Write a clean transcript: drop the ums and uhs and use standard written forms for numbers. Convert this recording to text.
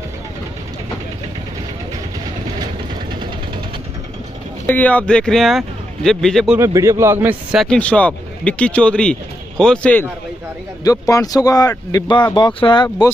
ये आप देख रहे हैं ये विजयपुर में वीडियो ब्लॉग में second shop Vicky Chaudhary wholesale, जो 500 का डिब्बा बॉक्स है वो।